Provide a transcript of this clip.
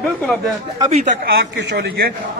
बिल्कुल आप देख सकते हैं, अभी तक आग के शोले जो है।